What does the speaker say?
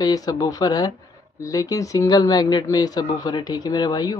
का ये सबवूफर है, लेकिन सिंगल मैग्नेट में ये सबवूफर है, ठीक है मेरे भाइयों।